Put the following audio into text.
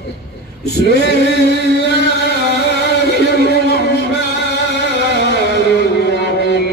بسم الله الرحمن الرحيم.